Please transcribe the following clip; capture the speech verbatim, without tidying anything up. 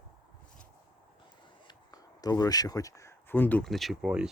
Добре, що хоч фундук не чіпають.